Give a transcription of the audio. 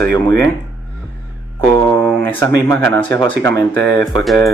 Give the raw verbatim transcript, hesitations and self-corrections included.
Dio muy bien. Con esas mismas ganancias básicamente fue que